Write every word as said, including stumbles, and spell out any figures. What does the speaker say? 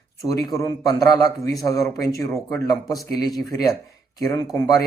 चोरी करून पंधरा लाख वीस हजार रुपयांची रोकड लंपास केल्याची फिर्याद किरण कुंभार.